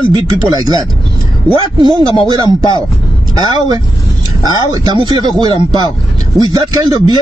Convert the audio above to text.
Beat people like that. What more nga mwabwela mu power? Awe, awe, tamufwile fye kubwela mu power with that kind of behavior.